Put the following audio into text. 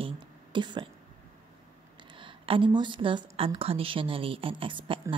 Different. Animals love unconditionally and expect